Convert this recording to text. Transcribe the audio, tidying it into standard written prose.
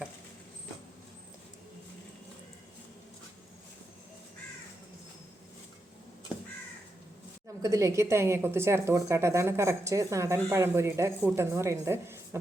നമുക്കിതിലേക്ക് തേങ്ങാക്കൊത്ത് ചേർത്ത് കൊടുക്കാം കേട്ടോ. അതാണ് കറക്റ്റ് നാടൻ പഴംപൊരിയുടെ കൂട്ടെന്ന് പറയുന്നത്.